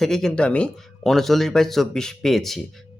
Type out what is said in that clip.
থেকেই কিন্তু আমি 39/24 পেয়েছি।